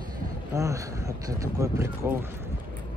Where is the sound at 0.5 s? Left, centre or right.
Centre.